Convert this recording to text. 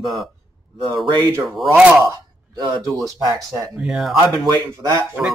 The Rage of Ra Duelist Pack set. And I've been waiting for that for